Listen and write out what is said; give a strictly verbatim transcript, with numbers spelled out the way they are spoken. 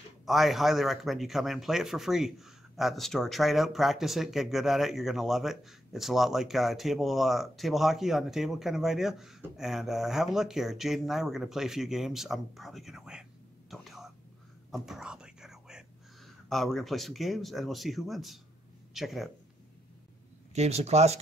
I highly recommend you come in, play it for free at the store. Try it out, practice it, get good at it. You're gonna love it. It's a lot like uh, table, uh, table hockey on the table kind of idea. And uh, have a look here. Jaden and I, we're gonna play a few games. I'm probably gonna win. Don't tell him. I'm probably gonna win. Uh, we're gonna play some games and we'll see who wins. Check it out. Games of class.